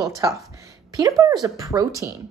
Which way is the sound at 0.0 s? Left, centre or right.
Centre.